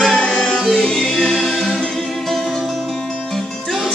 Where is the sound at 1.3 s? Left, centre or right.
Centre.